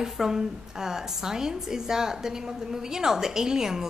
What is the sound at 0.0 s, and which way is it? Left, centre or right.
A woman's voice, centre.